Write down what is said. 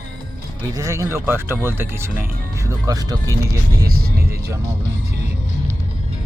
বিদেশে কিন্তু কষ্ট বলতে কিছু নেই, শুধু কষ্ট কি নিজের দেশ, নিজের জন্মভূমি।